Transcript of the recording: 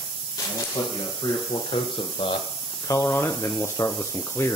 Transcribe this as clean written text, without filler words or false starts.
And we'll put, 3 or 4 coats of color on it, and then we'll start with some clear.